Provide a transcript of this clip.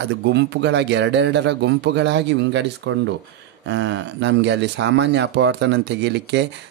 ಅದು ಗುಂಪುಗಳಾಗಿ, ಎರಡೆರಡರ ಗುಂಪುಗಳಾಗಿ ವಿಂಗಡಿಸಿಕೊಂಡು ನಮಗೆ ಅಲ್ಲಿ ಸಾಮಾನ್ಯ ಅಪವರ್ತನ ತೆಗೀಲಿಕ್ಕೆ.